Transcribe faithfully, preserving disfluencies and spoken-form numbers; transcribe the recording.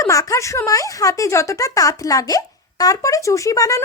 মাখার সময় হাতে যতটা তাত লাগে, তারপরে চুষি বানানো।